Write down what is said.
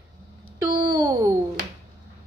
2.